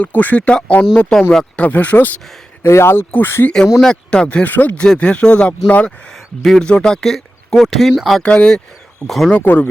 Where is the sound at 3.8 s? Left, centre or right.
Centre.